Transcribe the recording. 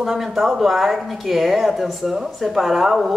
Fundamental do Agni, que é, atenção, separar o